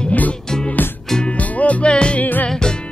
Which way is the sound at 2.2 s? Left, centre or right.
Left.